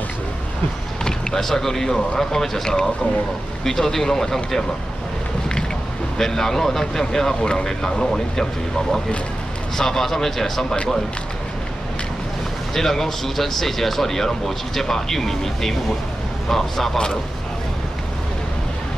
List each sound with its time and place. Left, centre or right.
1.0 s speech: centre
6.1 s speech: centre
9.8 s speech: centre
12.7 s speech: centre